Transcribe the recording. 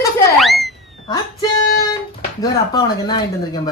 அச்சன், இங்க ஒரு அப்பா உனக்கு என்ன வாங்கிட்டு வந்திருக்கேன்.